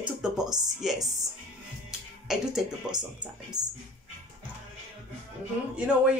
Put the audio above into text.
Took the bus. Yes, I do take the bus sometimes. You know, when